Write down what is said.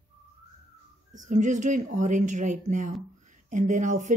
So I'm just doing orange right now, and then I'll